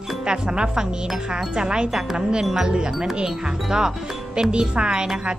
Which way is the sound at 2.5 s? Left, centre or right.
Right.